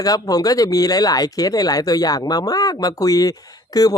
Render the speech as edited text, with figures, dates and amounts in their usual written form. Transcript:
ครับผมก็จะมีหลาย ๆ เคสหลาย ๆ ตัวอย่างมามากมาคุยคือผม